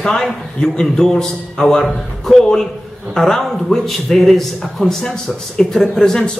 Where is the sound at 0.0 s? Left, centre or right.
Centre.